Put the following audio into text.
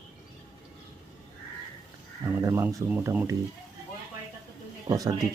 আমাদের মাংস মোটামুটি কষার দিকে।